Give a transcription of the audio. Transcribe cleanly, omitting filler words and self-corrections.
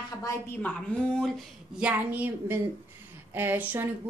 حبايبي معمول يعني من شلون.